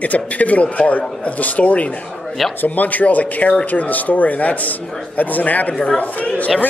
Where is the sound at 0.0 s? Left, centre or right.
Left.